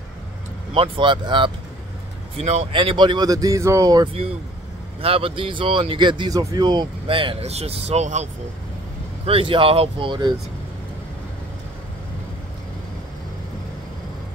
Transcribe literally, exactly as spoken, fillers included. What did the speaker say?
Mudflap app. If you know anybody with a diesel, or if you have a diesel and you get diesel fuel, man, it's just so helpful. Crazy how helpful it is.